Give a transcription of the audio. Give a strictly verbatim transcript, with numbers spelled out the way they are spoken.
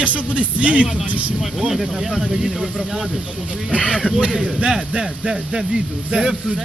Я що, кудись їхав чи що? Огляд на стан сп'яніння ви проходите? Ви проходите? Де, де, де, де відео? Де? Це в суді.